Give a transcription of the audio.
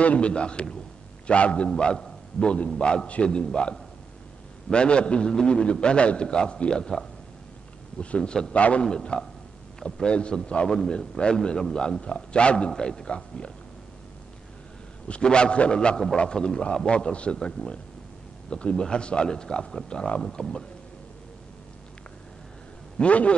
में दाखिल हो, 4 दिन बाद, 2 दिन बाद, 6 दिन बाद। मैंने अपनी ज़िंदगी में जो पहला इतिकाफ़ किया था वो सन 57 में था, अप्रैल 57 में, अप्रैल में रमज़ान था, 4 दिन का इतिकाफ़ किया था। उसके बाद खैर अल्लाह का बड़ा फजल रहा, बहुत अरसे तक मैं तकरीबन हर साल इतिकाफ़ करता रहा मुकम्मल। ये जो